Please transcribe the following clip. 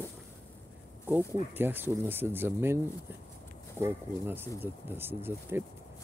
Колко от тях се отнасят за мен, колко отнасят за теб.